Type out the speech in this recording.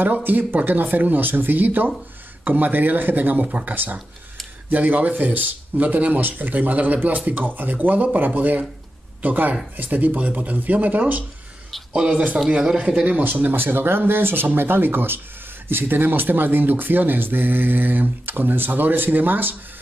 Y por qué no hacer uno sencillito con materiales que tengamos por casa. Ya digo, a veces no tenemos el toimador de plástico adecuado para poder tocar este tipo de potenciómetros, o los destornilladores que tenemos son demasiado grandes o son metálicos, y si tenemos temas de inducciones, de condensadores y demás,